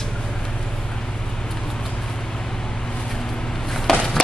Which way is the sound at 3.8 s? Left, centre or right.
Centre.